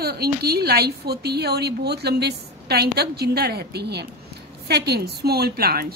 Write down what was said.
इनकी लाइफ होती है और ये बहुत लंबे टाइम तक जिंदा रहती हैं। Second, small plants.